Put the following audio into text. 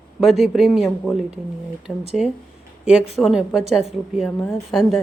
બધી premium ક્વોલિટીની item છે. 150 રૂપિયામાં સાંધા.